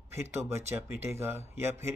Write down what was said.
फिर तो बच्चा पिटेगा या फिर।